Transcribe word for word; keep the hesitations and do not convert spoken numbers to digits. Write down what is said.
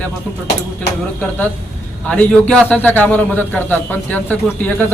त्यापासून प्रत्येक गोष्टीला विरोध करतात आणि योग्य असेल त्या कामाला मदत करतात, पण त्यांचं गोष्टी एकच.